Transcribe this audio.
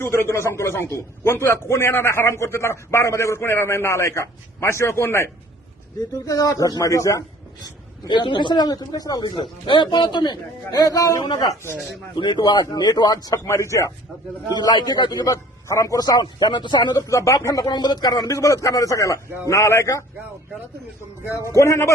उतरेल तुला सांगतो. कोण तुला कोण येणार नाही. हराम करतो 12 मध्ये कोण येणार नाही नालायका. माझ्याशिवाय कोण नाही. झकमारीच्या. ए, तुम्ही कशाला आले? तुम्ही कशाला आले इकडं? ए, पळा तुम्ही. ए, जा. येऊ नका. तू नीट वाग, नीट वाग. झक मारीच्या. तुझी लायकी काय तुझी बघ. हराम करू सावून त्यानंतर सहानंतर तुझा बाप ह्यांना कोणाला मदत करणार? मीच मदत करणार आहे सगळ्याला. नालायका. कोण ह्यांना?